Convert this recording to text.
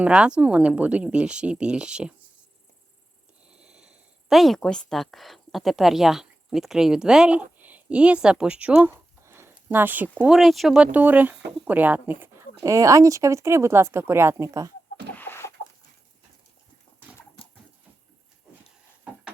Разом вони будуть більші і більші. Та якось так. А тепер я відкрию двері і запущу наші кури, чоботури у курятник. Анічка, відкрий, будь ласка, курятника.